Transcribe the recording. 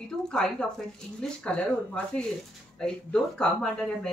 இதுவும் kind of an English colour, ஒரு மாதிரி it don't come under.